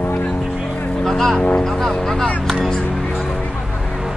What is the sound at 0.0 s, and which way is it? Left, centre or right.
Vehicle, left.